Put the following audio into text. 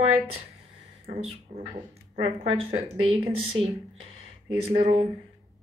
Quite there you can see these little